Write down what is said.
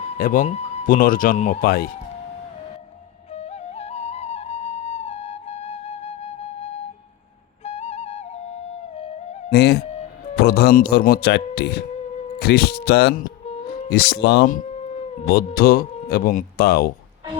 এবং পুনর্জন্ম পায়। প্রধান ধর্ম চারটি: খ্রিস্টান, ইসলাম, বৌদ্ধ এবং তাও।